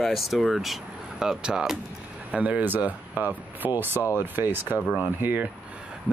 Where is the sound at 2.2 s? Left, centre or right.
Right.